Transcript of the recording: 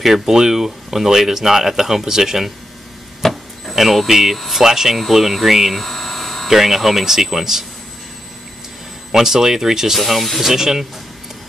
Appear blue when the lathe is not at the home position, and will be flashing blue and green during a homing sequence. Once the lathe reaches the home position,